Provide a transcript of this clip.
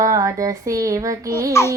పాద సేవకే.